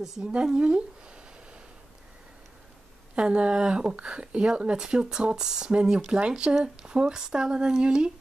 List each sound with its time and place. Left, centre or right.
0.2 s speech: centre
3.2 s speech: right